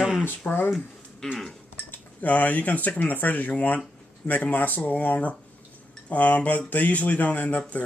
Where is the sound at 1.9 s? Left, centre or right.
Left.